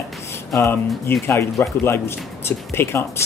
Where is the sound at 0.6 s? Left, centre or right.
Left.